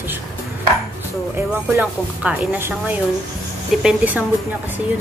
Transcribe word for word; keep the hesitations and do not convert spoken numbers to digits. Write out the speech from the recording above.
Siya. So, ewan ko lang kung kakain na siya ngayon. Depende sa mood niya kasi yun.